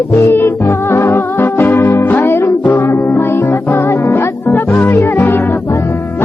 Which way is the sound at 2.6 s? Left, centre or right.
Left.